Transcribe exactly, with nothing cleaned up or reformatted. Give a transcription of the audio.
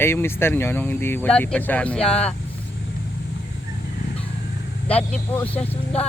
Eh, yung mister nyo, nung hindi, hindi pa siya Dati po ano. siya, dati po siya sundalo.